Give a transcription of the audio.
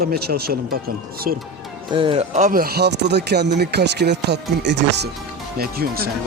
Çalışalım bakalım. Sorun. Abi haftada kendini kaç kere tatmin ediyorsun? Ne diyorsun sen?